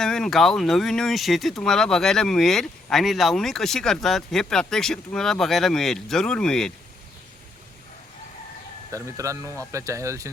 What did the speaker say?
नवीन गाव, नवीन नवीन शेती तुम्हाला बघायला मिळेल आणि लावणी कशी करतात हे प्रात्यक्षिक तुम्हाला बघायला मिळेल, जरूर मिळेल. तर मित्रांनो, आपल्या चॅनलशी.